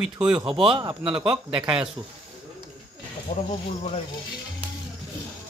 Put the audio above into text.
মিঠৈ হ'ব আপোনালোকক দেখাই আছোঁ। টপৰ টপৰ পৰিব লাগিব।